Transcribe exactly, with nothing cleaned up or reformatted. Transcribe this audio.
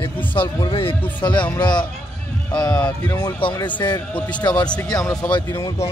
একুশ সাল পড়বে, একুশ সালে আমরা তৃণমূল কংগ্রেসের প্রতিষ্ঠা বার্ষিকী, আমরা সবাই তৃণমূল।